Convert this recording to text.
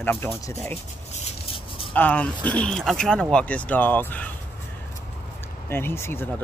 That I'm doing today. I'm trying to walk this dog, and he sees another